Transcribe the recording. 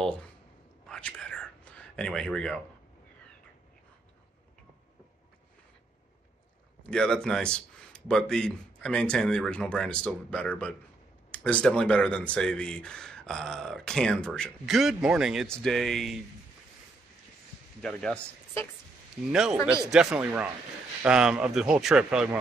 Much better. Anyway, here we go. Yeah, that's nice. But I maintain the original brand is still better, but this is definitely better than, say, the canned version. Good morning. It's day... You got a guess? 6. No, that's definitely wrong. Of the whole trip, probably more.